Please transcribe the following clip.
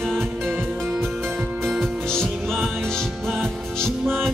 I am. She might, she might, she might.